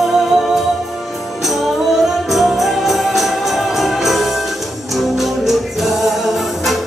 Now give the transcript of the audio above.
Ma ora no, non ho l'età.